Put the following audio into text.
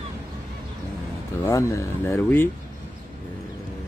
طبعا العروي.